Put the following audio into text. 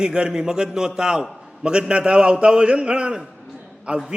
ગરમી, મગજનો તાવ, મગજના તાવ આવતા હોય છે ને ઘણાને. આ.